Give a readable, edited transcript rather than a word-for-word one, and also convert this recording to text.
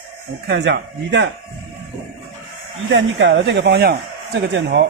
我们看一下，一旦你改了这个方向，这个箭头。